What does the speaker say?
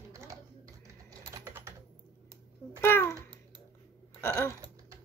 Bah.